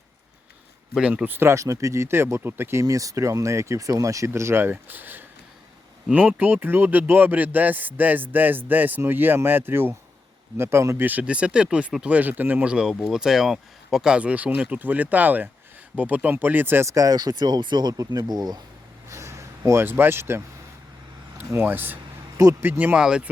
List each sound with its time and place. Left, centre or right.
1.1 s speech: right
2.8 s speech: right
4.3 s speech: right
11.0 s speech: centre
16.9 s speech: right
19.0 s a sound: right
21.3 s speech: right
23.0 s speech: centre